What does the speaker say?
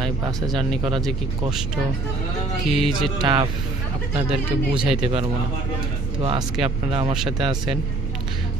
বাসে জার্নি করা যে কি কষ্ট, কি যে টাফ, আপনাদেরকে বুঝাইতে পারবো না। তো আজকে আপনারা আমার সাথে আছেন।